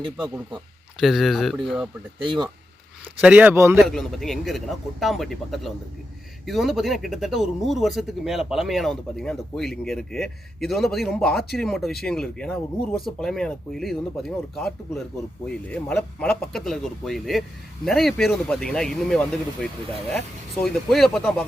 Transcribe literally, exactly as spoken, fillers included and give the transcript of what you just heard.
கண்டிப்பாக கொடுக்கும். சரி சரி சரி. அப்படிப்பட்ட தெய்வம். சரியா இப்போ வந்து வந்து பார்த்தீங்கன்னா எங்கே இருக்குன்னா கொட்டாம்பட்டி பக்கத்தில் வந்திருக்கு. இது வந்து பார்த்தீங்கன்னா கிட்டத்தட்ட ஒரு நூறு வருஷத்துக்கு மேலே பழமையான வந்து பார்த்தீங்கன்னா அந்த கோயில் இங்கே இருக்குது. இது வந்து பார்த்தீங்கன்னா ரொம்ப ஆச்சரியமூட்ட விஷயங்கள் இருக்குது. ஏன்னா ஒரு நூறு வருஷம் பழமையான கோயில். இது வந்து பார்த்தீங்கன்னா ஒரு காட்டுக்குள்ளே இருக்க ஒரு கோயில், மலை மலை பக்கத்தில் இருக்க ஒரு கோயில். நிறைய பேர் வந்து பார்த்தீங்கன்னா இன்னுமே வந்துக்கிட்டு போயிட்டு இருக்காங்க. ஸோ இந்த கோயிலை பார்த்தா.